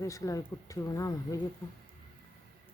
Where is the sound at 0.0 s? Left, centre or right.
Centre.